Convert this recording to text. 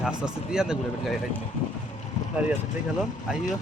আস্তে আস্তে দিয়ে আনতে ঘুরে গাড়িটা গাড়ি আছে, দেখালো আইও।